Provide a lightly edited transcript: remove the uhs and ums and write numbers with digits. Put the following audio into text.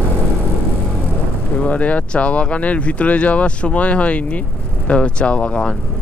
এবারে আর চা বাগানের ভিতরে যাওয়ার সময় হয়নি, তো চা বাগান।